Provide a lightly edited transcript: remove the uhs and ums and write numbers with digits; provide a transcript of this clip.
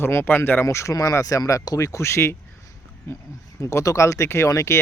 ধর্মপ্রাণ যারা মুসলমান আছে আমরা খুবই খুশি। গতকাল থেকে অনেকেই।